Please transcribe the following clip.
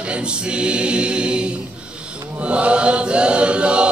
And see what the